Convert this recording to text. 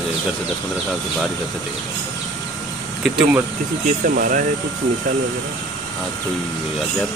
घर से 10-15 साल से बाहर ही रहते थे। कितनी उम्र? किसी केस से मारा है, कुछ निशान वगैरह? हाँ, कोई अज्ञात।